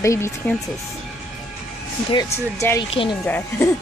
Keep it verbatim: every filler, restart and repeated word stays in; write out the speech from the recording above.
Baby Kansas. Compare it to the Daddy Cannon Dry.